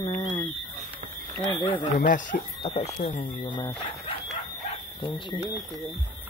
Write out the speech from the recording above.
Man. Can't do that. Your mask. I thought Sharon handed you your mask. Didn't she?